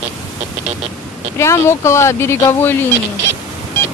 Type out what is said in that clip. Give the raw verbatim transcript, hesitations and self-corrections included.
Прямо около береговой линии.